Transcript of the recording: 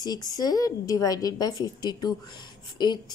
6 divided by 52।